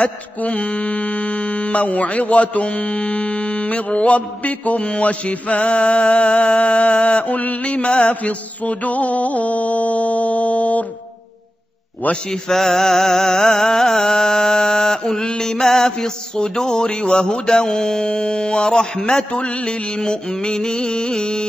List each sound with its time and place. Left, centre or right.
0.5 s speech: left
8.2 s speech: left
12.3 s music: centre
19.3 s mantra: left